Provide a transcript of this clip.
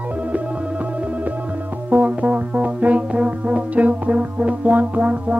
4, 4, 3, 2, 1, 1.